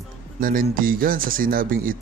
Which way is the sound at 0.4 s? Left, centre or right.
Right.